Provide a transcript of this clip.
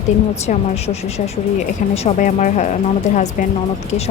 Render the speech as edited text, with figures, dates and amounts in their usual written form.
দিন হচ্ছে আমার শ্বশুর শাশুড়ি এখানে সবাই আমার ননদের হাজব্যান্ড ননদকে।